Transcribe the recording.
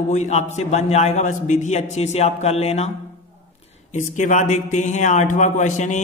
वो आपसे बन जाएगा, बस विधि अच्छे से आप कर लेना। इसके बाद देखते हैं आठवां क्वेश्चन है।